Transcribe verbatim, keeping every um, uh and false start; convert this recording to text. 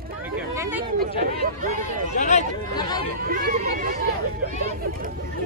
Can I take a picture?